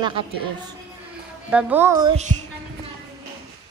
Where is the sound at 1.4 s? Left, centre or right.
Centre.